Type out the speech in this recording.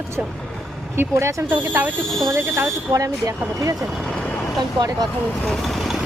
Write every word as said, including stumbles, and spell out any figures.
কি পরে আছে আমি তোমাকে তাও একটু তোমাদেরকে তাও একটু পরে আমি দেখাবো, ঠিক আছে? তো আমি পরে কথা বলছি।